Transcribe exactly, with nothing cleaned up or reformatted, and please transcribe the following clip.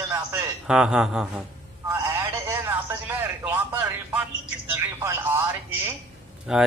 Message. हाँ हाँ हाँ हाँ। Add a message में वहाँ पर रिफंड लिखिए sir, refund R E. R.